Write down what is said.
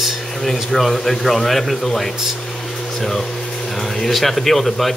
Everything's growing, they're growing right up into the lights. So you just have to deal with it, bud.